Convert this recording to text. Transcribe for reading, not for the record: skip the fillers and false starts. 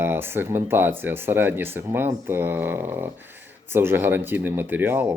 Сегментація, середній сегмент, це вже гарантійний матеріал.